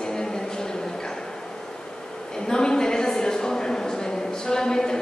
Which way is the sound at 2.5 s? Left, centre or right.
Centre.